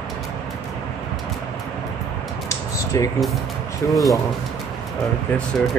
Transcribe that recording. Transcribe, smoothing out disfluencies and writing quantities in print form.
It's taking too long. Okay, so